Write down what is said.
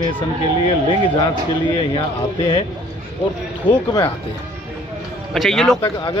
के लिए, लिंग जांच के लिए यहाँ आते हैं और थोक में आते हैं। अच्छा, ये लोग तक अगर।